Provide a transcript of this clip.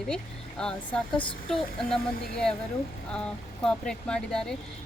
ಸಾಕಷ್ಟು ನಮ್ಮೊಂದಿಗೆ ಅವರು ಕೋಆಪ್ರೇಟ್ ಮಾಡಿದ್ದಾರೆ.